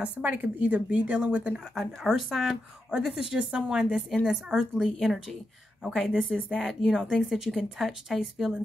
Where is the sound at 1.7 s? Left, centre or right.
Centre.